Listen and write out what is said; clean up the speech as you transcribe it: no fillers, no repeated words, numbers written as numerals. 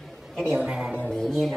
Cái điều này là điều dĩ nhiên.